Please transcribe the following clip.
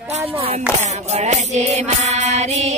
સાંભળજે મારી.